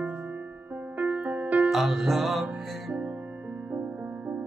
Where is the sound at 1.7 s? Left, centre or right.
Centre.